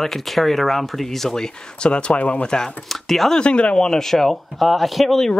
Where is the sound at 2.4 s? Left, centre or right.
Centre.